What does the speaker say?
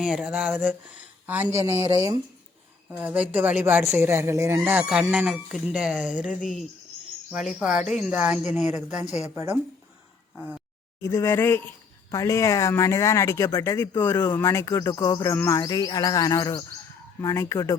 அதாவது ஆஞ்சநேயரையும் வைத்து வழிபாடு செய்கிறார்கள். இரண்டா கண்ணனுக்கு இந்த இறுதி வழிபாடு இந்த ஆஞ்சநேயருக்கு தான் செய்யப்படும். இதுவரை பழைய மணிதான் அடிக்கப்பட்டது. இப்போ ஒரு மணிக்கூட்டு கோபுரம் மாதிரி அழகான ஒரு மணிக்கூட்டு.